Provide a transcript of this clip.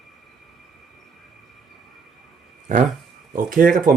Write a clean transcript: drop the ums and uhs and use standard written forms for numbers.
นะโอเคครับผม